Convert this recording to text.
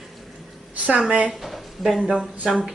Same będą zamknięte.